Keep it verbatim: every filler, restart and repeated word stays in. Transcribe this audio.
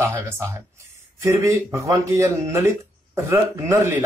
है वैसा है। फिर भी भगवान की यह ललित नर लीला।